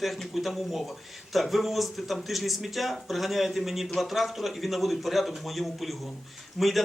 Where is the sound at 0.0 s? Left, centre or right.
Centre.